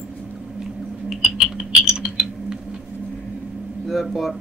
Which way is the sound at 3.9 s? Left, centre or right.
Centre.